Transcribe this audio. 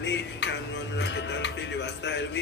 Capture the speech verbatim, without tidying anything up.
Can run rocket and feel you a style.